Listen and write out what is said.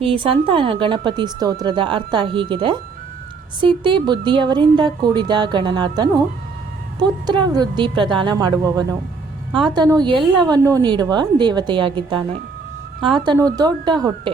ಈ ಸಂತಾನ ಗಣಪತಿ ಸ್ತೋತ್ರದ ಅರ್ಥ ಹೀಗಿದೆ. ಸಿದ್ಧಿ ಬುದ್ಧಿಯವರಿಂದ ಕೂಡಿದ ಗಣನಾಥನು ಪುತ್ರ ವೃದ್ಧಿ ಪ್ರದಾನ ಮಾಡುವವನು. ಆತನು ಎಲ್ಲವನ್ನೂ ನೀಡುವ ದೇವತೆಯಾಗಿದ್ದಾನೆ. ಆತನು ದೊಡ್ಡ ಹೊಟ್ಟೆ.